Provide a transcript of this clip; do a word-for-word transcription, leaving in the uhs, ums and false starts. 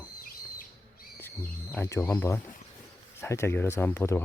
지금 안쪽 한번 살짝 열어서 한번 보도록.